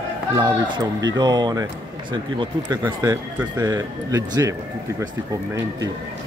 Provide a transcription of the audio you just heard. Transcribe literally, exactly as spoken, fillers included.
Vlahovic è un bidone, sentivo tutte queste, queste, leggevo tutti questi commenti.